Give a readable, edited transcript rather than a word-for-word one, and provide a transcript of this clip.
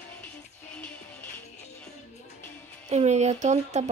Es medio tonta.